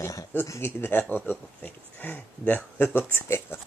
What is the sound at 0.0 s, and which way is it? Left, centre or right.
Speech, left.